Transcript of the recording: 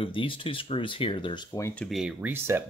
These two screws here, there's going to be a reset